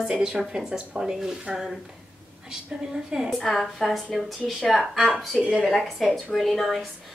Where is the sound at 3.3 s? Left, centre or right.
Centre.